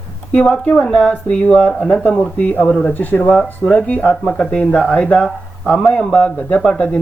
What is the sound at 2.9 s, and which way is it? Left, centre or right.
Speech, left.